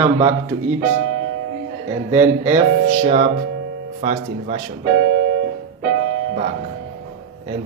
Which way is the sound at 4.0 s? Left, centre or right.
Centre.